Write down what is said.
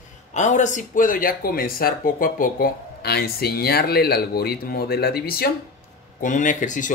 Ahora sí puedo ya comenzar poco a poco a enseñarle el algoritmo de la división con un ejercicio.